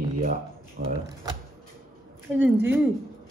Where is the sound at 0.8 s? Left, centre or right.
Right.